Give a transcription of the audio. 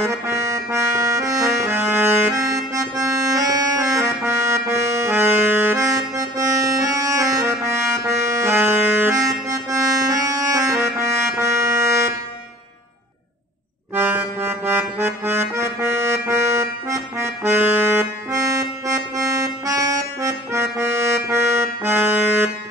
(no speech)